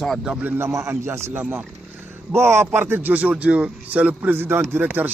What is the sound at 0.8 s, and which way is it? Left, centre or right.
A man's voice, right.